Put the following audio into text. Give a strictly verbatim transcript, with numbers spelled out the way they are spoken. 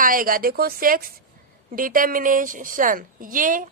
आएगा। देखो sex determination ये।